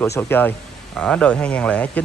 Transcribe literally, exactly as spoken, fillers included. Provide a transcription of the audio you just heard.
Cửa sổ trời ở đời hai nghìn lẻ chín.